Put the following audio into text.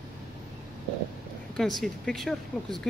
You can see the picture looks good.